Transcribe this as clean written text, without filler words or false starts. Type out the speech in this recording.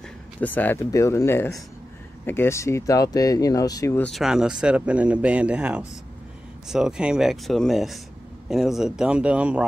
Decided to build a nest. I guess she thought that, you know, she was trying to set up in an abandoned house. So it came back to a mess. And it was a dumb, dumb rock.